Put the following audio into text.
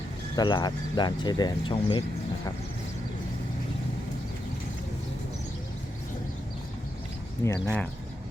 ตลาดด่านชายแดนช่องเม็กนะครับ เนี่ยนาค